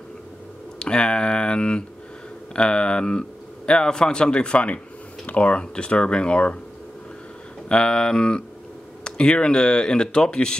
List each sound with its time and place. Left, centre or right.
0.7 s speech: centre
7.6 s speech: centre